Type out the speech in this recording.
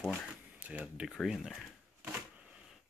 So he had a decree in there.